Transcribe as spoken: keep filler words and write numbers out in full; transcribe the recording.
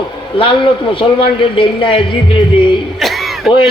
লালত মুসলমানরে দেই না, এজিদ রে দেই। ও।